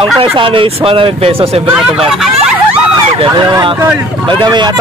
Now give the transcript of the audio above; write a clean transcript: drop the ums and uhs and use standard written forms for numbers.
Ang price ani is 100 pesos every matubag. Sige, by the way, ato.